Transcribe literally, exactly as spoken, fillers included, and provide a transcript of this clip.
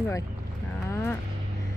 Người. Đó.